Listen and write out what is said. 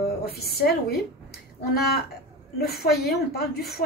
Officiel, oui. On a le foyer, on parle du foyer.